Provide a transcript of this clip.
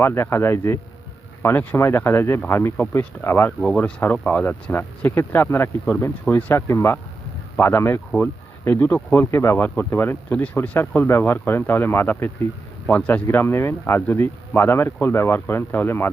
আবার দেখা যায় যে অনেক সময় দেখা যায় যে ভার্মিকম্পোস্ট আবার গোবরের সারও পাওয়া যাচ্ছে না। সেক্ষেত্রে আপনারা কী করবেন, সরিষা কিংবা বাদামের খোল, এই দুটো খোলকে ব্যবহার করতে পারেন। যদি সরিষার খোল ব্যবহার করেন তাহলে মাদাপেতি 50 গ্রাম নেবেন, আর যদি বাদামের খোল ব্যবহার করেন তাহলে মাদা